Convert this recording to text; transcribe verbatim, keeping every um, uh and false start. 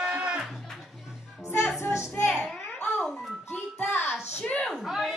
さあ、そして on guitar シュン。